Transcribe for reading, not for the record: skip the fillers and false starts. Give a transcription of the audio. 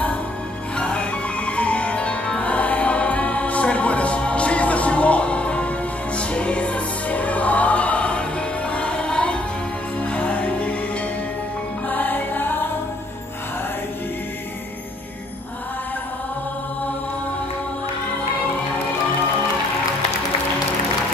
Say it with us. Jesus, you are. Jesus, you are my life. I give my love. I give you my all.